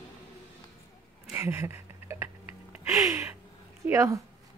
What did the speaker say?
귀여워.